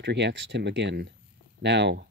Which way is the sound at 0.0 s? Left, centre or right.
Right.